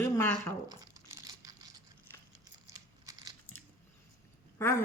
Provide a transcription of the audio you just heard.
ลืมมาเขา